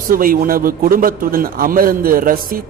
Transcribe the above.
சுவை உணவு குடும்பத்துடன் அமர்ந்து ரசித்து.